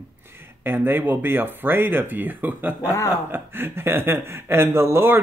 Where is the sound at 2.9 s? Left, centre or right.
Left.